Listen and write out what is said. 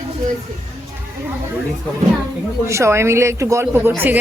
সবাই মিলে একটু গল্প করছি।